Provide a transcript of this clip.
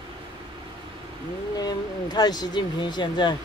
你看习近平现在。